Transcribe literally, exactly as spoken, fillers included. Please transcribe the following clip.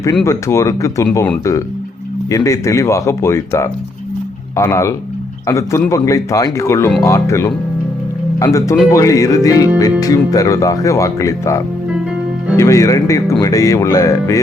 பின்பற்றுவோருக்கு துன்பம் உண்டு என்றே தெளிவாக போதித்தார். ஆனால் அந்த துன்பங்களை தாங்கிக் கொள்ளும் ஆற்றலும் அந்த துன்பங்களை இறுதியில் வெற்றியும் தருவதாக வாக்களித்தார். இவை இரண்டிற்கும் இடையே உள்ள வேறு.